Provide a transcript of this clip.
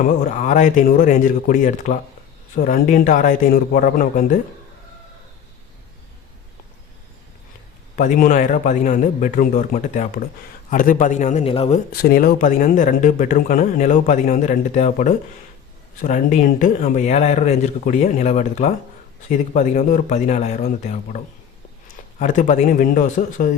நம்ம ஒரு 6500 ரேஞ்ச் இருக்கக்கூடிய எடுத்துக்கலாம். ஸோ 2 இன்ட்டு 6500 போடுறப்ப நமக்கு வந்து 13,000 ரூபா பார்த்திங்கன்னா வந்து பெட்ரூம் டோருக்கு மட்டும் தேவைப்படும். அடுத்து பார்த்திங்கன்னா வந்து நிலவு. ஸோ நிலவு பார்த்திங்கன்னா வந்து 2 பெட்ரூம்க்கான நிலவு பார்த்திங்கன்னா வந்து 2 தேவைப்படும். ஸோ 2 இன்ட்டு நம்ம 7000 ரேஞ்ச் இருக்கக்கூடிய நிலவு எடுத்துக்கலாம். ஸோ இதுக்கு பார்த்திங்கன்னா வந்து ஒரு 14,000 வந்து தேவைப்படும். அடுத்து பார்த்திங்கன்னா விண்டோஸு. ஸோ